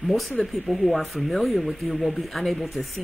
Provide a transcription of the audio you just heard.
Most of the people who are familiar with you will be unable to see